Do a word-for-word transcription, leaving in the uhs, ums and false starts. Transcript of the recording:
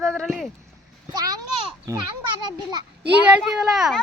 ಅದ್ರಲ್ಲಿ? ಸಾಂಗ್ ಬರೋದಿಲ್ಲ. ಈಗ ಹೇಳ್ತಿದಲ್ಲ.